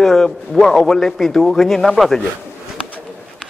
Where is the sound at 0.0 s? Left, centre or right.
Centre.